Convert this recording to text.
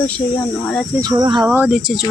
সেই জন্য। আর আজকে ঝোড়ো হাওয়াও দিচ্ছে।